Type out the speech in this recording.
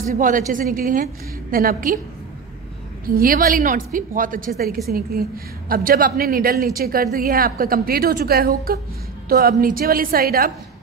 भी बहुत अच्छे से निकली हैं। Then आपकी ये वाली नॉट्स भी बहुत अच्छे तरीके से निकली हैं। अब जब आपने नीडल नीचे कर दी है, आपका कंप्लीट हो चुका है हुक, तो अब नीचे वाली साइड आप